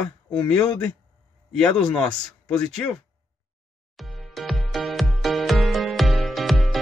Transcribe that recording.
Humilde e é dos nossos. Positivo?